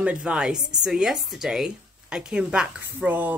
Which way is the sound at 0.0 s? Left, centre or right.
Centre.